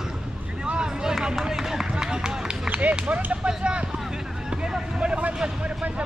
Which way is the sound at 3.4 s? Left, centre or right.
Right.